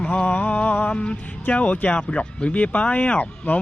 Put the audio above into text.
หอม เจ้าจะปลอกบีไป